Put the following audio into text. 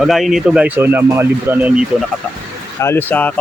Kagaya nito guys, oh, na mga libro na dito halos sa.